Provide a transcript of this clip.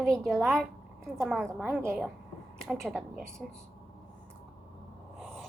Videolar zaman zaman geliyor. Açabilirsiniz.